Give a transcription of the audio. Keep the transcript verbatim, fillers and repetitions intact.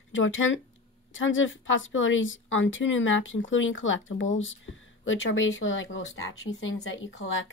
Enjoy ten, tons of possibilities on two new maps, including collectibles, which are basically like little statue things that you collect.